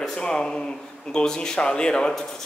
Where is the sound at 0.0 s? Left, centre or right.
Centre.